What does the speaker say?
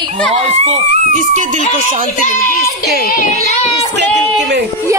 हाँ, इसके दिल को शांति मिल गई, इसके दिल के में।